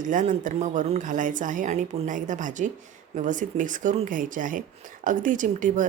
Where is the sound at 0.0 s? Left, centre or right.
Right.